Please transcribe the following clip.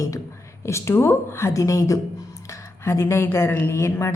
ಎಷ್ಟು? 15. 15ರಲ್ಲಿ ಏನು ಮಾಡ್ತೀವಿ?